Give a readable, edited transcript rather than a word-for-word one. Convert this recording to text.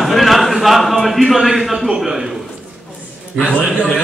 Und er hat gesagt, noch in dieser Legislaturperiode. Wir wollen.